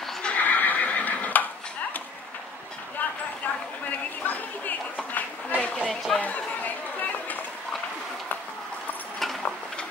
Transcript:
Lekker netje.